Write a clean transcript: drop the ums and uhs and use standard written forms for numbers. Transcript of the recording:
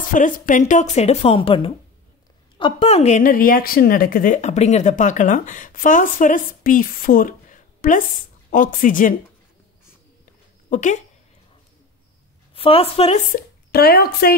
Phosphorus பென்டாக்சைடை form பண்ணும். அப்போ அங்கே என்ன ரியாக்ஷன் நடக்குது அப்படிங்கிறத பார்க்கலாம். Phosphorus P4 plus oxygen. Okay, phosphorus trioxide.